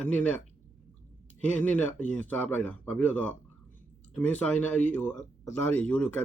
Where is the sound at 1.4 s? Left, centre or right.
Centre.